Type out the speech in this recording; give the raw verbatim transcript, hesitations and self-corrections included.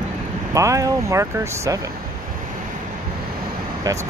Mile marker seven. That's